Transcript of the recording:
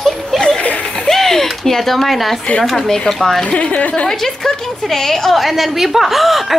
Yeah, don't mind us. We don't have makeup on. So we're just cooking today. Oh, and then we bought, I